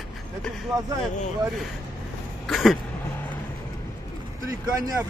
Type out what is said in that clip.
Я тебе в глаза это говорю. Три коня.